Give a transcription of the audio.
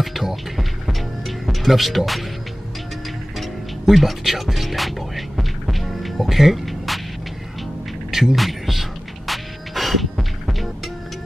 Talk. Enough stalling. We about to chug this bad boy. Okay? 2 liters.